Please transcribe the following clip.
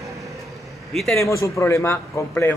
Y tenemos un problema complejo.